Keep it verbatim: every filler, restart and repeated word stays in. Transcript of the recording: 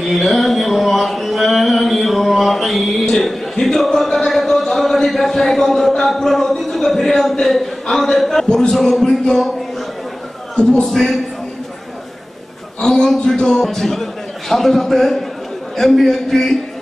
الله الرحمن الرحيم। দ্বিতীয় কলকাতা খ্যাত ঝালকাঠি ব্যবসায়িক বন্দর তার পুরনো ঐতিহ্যকে ফিরিয়ে আনতে আমাদের পরিচালকবৃন্দ উপস্থিত, আমন্ত্রিত, সাথে সাথে এমনি একটি।